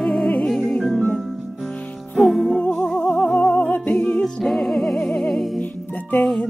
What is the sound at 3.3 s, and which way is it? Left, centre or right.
Music, left.